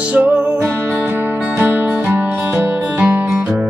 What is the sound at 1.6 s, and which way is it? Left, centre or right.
Music, right.